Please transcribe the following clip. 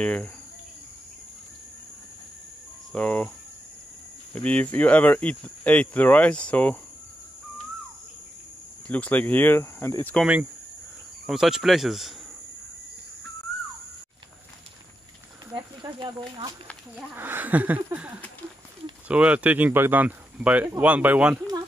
Here. So maybe if you ever ate the rice, so it looks like here, and it's coming from such places. That's because we are going up. Yeah. So we are taking back down by one by one.